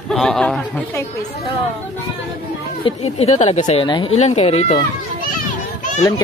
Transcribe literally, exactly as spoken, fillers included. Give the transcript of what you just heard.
Oo. Ito yung pwesto. It, it, ito talaga sa'yo na. Ilan kayo rito? Ilan kayo?